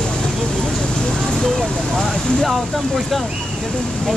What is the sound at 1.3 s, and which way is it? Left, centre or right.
Speech, centre.